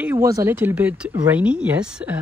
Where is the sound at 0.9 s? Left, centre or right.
Right.